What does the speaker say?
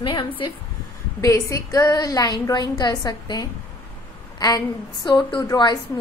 में हम सिर्फ basic line drawing कर सकते हैं। And so to draw.